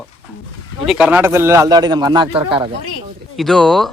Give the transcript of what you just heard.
ಇಡೀ ಕರ್ನಾಟಕದಲ್ಲಿ ಅಲ್ದಾಡಿ ನಮ್ಗೆ ಅನ್ನ ಹಾಕ್ತಾರೆ ಕಾರ್ ಅದೇ. ಇದು.